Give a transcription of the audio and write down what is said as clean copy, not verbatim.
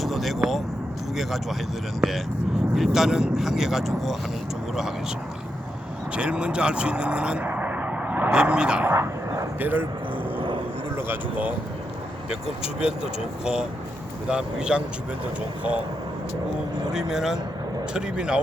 도 되고 두 개 가지고 해야 되는데 일단은 한 개 가지고 하는 쪽으로 하겠습니다. 제일 먼저 할 수 있는 거는 배입니다. 배를 꾹 눌러 가지고 배꼽 주변도 좋고 그 다음 위장 주변도 좋고 꾹 누르면은 트림이.